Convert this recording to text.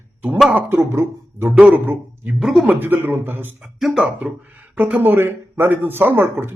ತುಂಬಾ ಆಪ್ತರೊಬ್ರು, ದೊಡ್ಡವರೊಬ್ರು, ಇಬ್ರಿಗೂ ಮಧ್ಯದಲ್ಲಿರುವಂತಹ ಅತ್ಯಂತ ಆಪ್ತರು. ಪ್ರಥಮ್ ಅವರೇ, ನಾನು ಇದನ್ನ ಸಾಲ್ವ್ ಮಾಡ್ಕೊಡ್ತೀನಿ.